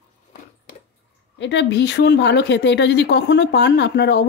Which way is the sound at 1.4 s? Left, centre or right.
Left.